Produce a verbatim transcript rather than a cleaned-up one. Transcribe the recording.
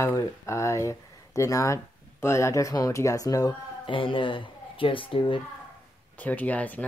I, would, I did not, but I just want to let you guys know, and uh, just do it to let you guys know.